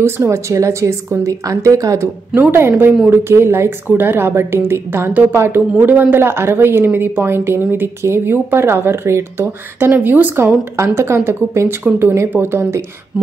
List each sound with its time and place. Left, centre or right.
0.0 s a woman's voice: right
3.1 s a woman's voice: right
10.3 s a woman's voice: right